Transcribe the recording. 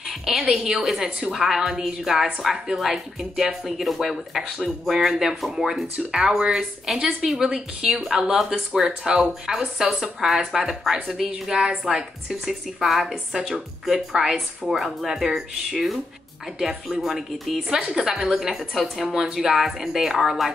And the heel isn't too high on these, you guys, so I feel like you can definitely get away with actually wearing them for more than 2 hours and just be really cute. I love the square toe. I was so surprised by the price of these, you guys. Like $265 is such a good price for a leather shoe. I definitely want to get these, especially because I've been looking at the Toteme ones, you guys, and they are like